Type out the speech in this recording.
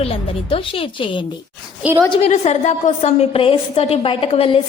మిత్రులందరితో share చేయండి. ఈ రోజు మీరు సరదా కోసం మీ ప్రేయసితోటి బయటకు వెళ్ళి.